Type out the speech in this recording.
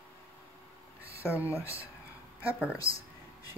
Some peppers.